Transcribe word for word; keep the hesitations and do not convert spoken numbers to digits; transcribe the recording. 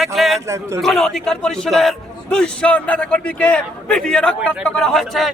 দেখলেন গণ অধিকার পরিষদের দুইশো নেতাকর্মীকে পিটিয়ে রক্তাক্ত করা হয়েছে।